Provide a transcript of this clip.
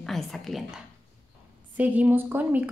A esa clienta. Seguimos con mi